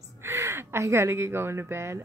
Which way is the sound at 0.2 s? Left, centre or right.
Right.